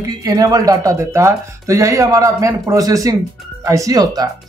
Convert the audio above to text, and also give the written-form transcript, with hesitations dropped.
कि enable data देता है। तो यही हमारा main processing IC होता है।